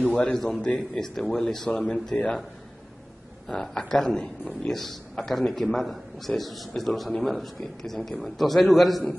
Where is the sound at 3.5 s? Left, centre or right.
Centre.